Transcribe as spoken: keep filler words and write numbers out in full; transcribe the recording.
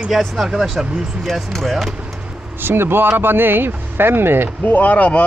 Gelsin arkadaşlar, buyursun gelsin buraya. Şimdi bu araba ne? Fem mi? Bu araba.